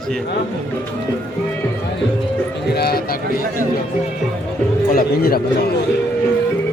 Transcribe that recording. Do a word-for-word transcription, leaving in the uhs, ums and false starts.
છે. ઓલા પિંજરા બનાવે.